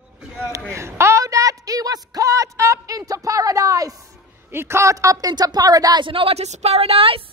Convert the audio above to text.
Oh, that he was caught up into paradise. He caught up into paradise. You know what is paradise?